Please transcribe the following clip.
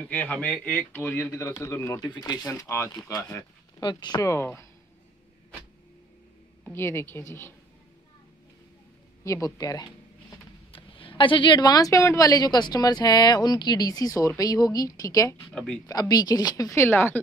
क्योंकि हमें एक कोरियर की तरफ से तो नोटिफिकेशन आ चुका है। अच्छा, ये देखिए जी, ये बहुत प्यारा है। अच्छा जी, एडवांस पेमेंट वाले जो कस्टमर्स हैं उनकी डीसी 100 रुपये ही होगी, ठीक है, अभी अभी के लिए फिलहाल।